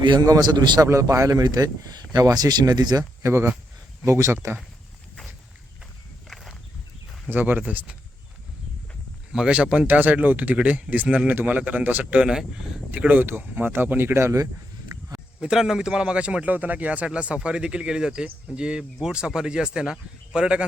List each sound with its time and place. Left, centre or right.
0.9 s speech: right
3.2 s speech: right
6.2 s walk: centre
7.3 s speech: right
9.3 s speech: centre
12.2 s speech: centre
12.9 s speech: right
14.9 s a sound: right
15.4 s speech: centre